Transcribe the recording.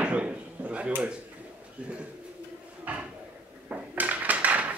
Что, разбивайте.